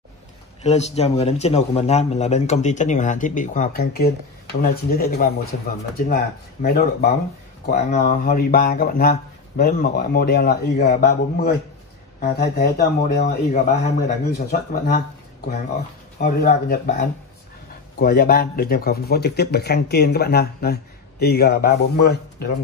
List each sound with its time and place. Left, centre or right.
0.6 s a man's voice: centre
16.2 s a man's voice: left